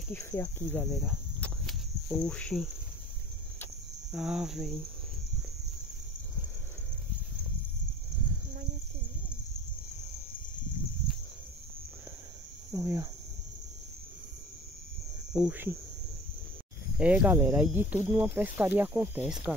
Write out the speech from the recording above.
Que feio aqui, galera. Oxi. Ah, véi. Olha. Oxi. É, galera, aí de tudo numa pescaria acontece, cara.